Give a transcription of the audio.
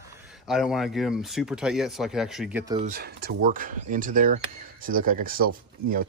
I don't want to get them super tight yet, so I could actually get those to work into there. So they look like I can still, you know,